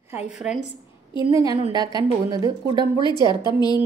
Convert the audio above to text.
Hi friends, ഇന്ന് ഞാൻ ഉണ്ടാക്കാൻ പോകുന്നത് കുടംപുളി ചേർത്ത മീൻ.